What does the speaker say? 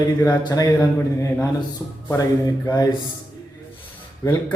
ಹೇಗಿದ್ದೀರಾ? ಚೆನ್ನಾಗಿದ್ದೀರಾ ಅಂದ್ಕೊಂಡಿದ್ದೀನಿ. ನಾನು ಸೂಪರ್ ಆಗಿದ್ದೀನಿ ಗಾಯ್ಸ್. Welcome.